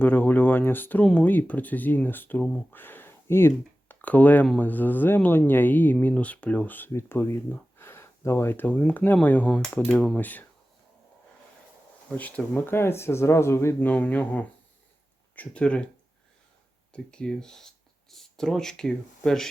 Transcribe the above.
Регулювання струму і прецизійне струму. І клеми заземлення, і мінус-плюс, відповідно. Давайте увімкнемо його і подивимось. Бачите, вмикається, зразу видно у нього 4 такі строчки. Перші.